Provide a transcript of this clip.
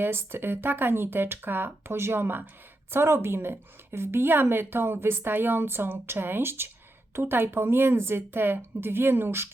Jest taka niteczka pozioma. Co robimy? Wbijamy tą wystającą część tutaj pomiędzy te dwie nóżki.